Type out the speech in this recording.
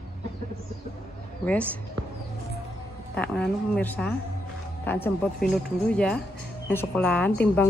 Wes. Tak nganu, pemirsa. Tak jemput Vino dulu ya. Yang sekolahan timbang.